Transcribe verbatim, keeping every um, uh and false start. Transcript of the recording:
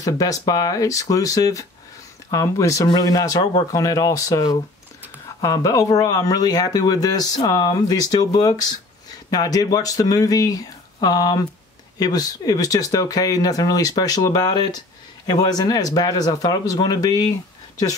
The Best Buy exclusive, um, with some really nice artwork on it also. Um, but overall, I'm really happy with this, um, these steelbooks. Now, I did watch the movie. Um, it was it was just okay. Nothing really special about it. It wasn't as bad as I thought it was gonna be. Just